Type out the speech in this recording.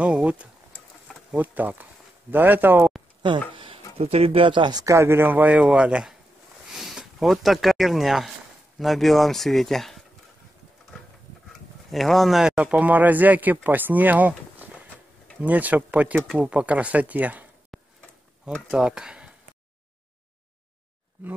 Ну вот так. До этого тут ребята с кабелем воевали. Вот такая херня на белом свете. И главное, это по морозяке, по снегу. Нет, чтоб по теплу, по красоте. Вот так. Ну.